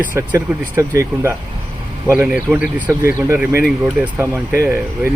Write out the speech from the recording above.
స్ట్రక్చర్కు disturb చేయకుండా, వాళ్ళని ఎటువంటి డిస్టర్బ్ చేయకుండా రిమైనింగ్ రోడ్డు వేస్తామంటే.